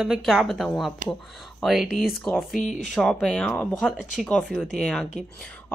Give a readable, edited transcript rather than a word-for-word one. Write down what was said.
मैं क्या बताऊँ आपको। और 80s coffee shop है यहाँ और बहुत अच्छी कॉफ़ी होती है यहाँ की।